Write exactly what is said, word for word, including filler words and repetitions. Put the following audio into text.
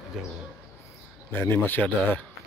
Jauh. Nah, ini masih ada.